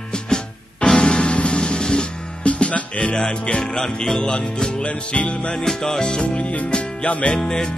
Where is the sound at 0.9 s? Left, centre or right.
Left.